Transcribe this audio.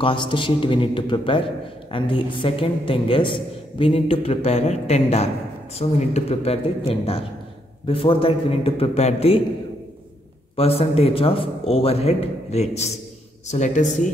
Cost sheet we need to prepare, and the second thing is we need to prepare a tendar. So we need to prepare the tendar. Before that, we need to prepare the percentage of overhead rates. So let us see.